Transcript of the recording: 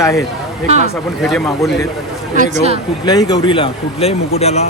आहेत हे खास आपण फेटे मागवलेले आहेत. हे कुठल्याही गौरीला, कुठल्याही मुकुट्याला.